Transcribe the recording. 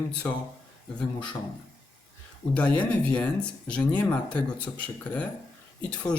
Co wymuszone. Udajemy więc, że nie ma tego, co przykre, i tworzymy.